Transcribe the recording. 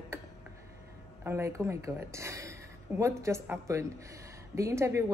I'm like, oh my God, what just happened? The interview.